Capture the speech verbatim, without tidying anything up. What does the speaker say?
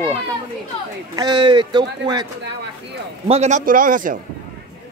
Eita, o coentro. Manga natural, Jacel.